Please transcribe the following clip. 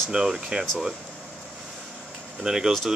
No to cancel it. And then it goes to the